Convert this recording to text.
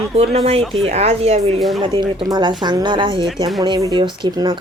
संपूर्ण माहिती आज या व्हिडिओमध्ये मी तुम्हाला सांगणार आहे, त्यामुळे व्हिडिओ स्किप न